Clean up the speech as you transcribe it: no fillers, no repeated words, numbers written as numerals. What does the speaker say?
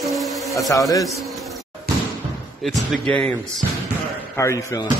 That's how it is. It's the games. How are you feeling?